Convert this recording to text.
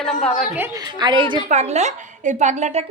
বাবাকে। আর এই যে পাগলা, এই পাগলাটা।